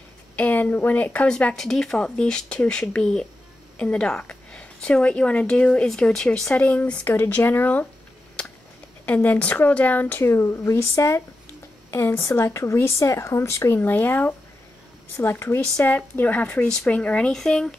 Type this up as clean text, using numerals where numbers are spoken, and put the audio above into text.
And when it comes back to default, these two should be in the dock. So what you want to do is go to your settings, go to general, and then scroll down to reset and select reset home screen layout. Select reset. You don't have to respring or anything.